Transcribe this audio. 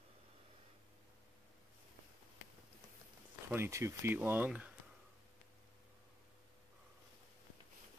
22 feet long.